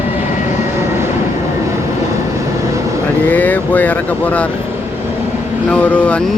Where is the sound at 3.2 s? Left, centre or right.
Left.